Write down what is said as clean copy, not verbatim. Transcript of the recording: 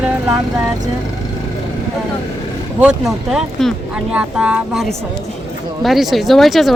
लांब जायचं होत नव्हतं आणि आता भारी सोय झाली. भारी सोय, जवळच्या जवळ.